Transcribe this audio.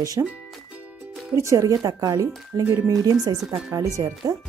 ശേഷം ഒരു ചെറിയ തക്കാളി അല്ലെങ്കിൽ ഒരു മീഡിയം സൈസ് തക്കാളി ചേർത്ത്.